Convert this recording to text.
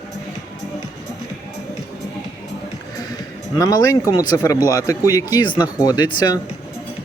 На маленькому циферблатику, який знаходиться